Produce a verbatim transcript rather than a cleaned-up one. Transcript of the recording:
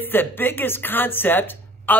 It's the biggest concept of